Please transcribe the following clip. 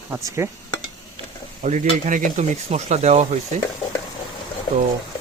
আজকে। অলরেডি এখানে কিন্তু মিক্স মশলা দেওয়া হয়েছে। তো।